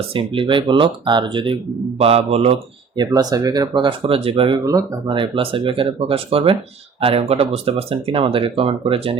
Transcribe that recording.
Simplify বলুক আর যদি বা বলুক এ প্লাস আইবি আকারে প্রকাশ করো, যেভাবে বলুক আপনারা এ প্লাস আইবি আকারে প্রকাশ করবেন। আর অঙ্কটা বুঝতে পারছেন কিনা আমাদেরকে কমেন্ট করে জানিয়ে।